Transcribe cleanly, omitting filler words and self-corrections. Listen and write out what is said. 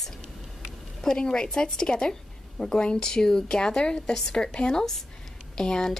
Putting right sides together, we're going to gather the skirt panels and